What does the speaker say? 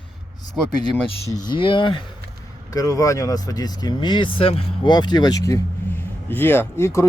Склопідіймачі є. Керування у нас водійським місцем. У автівочки є і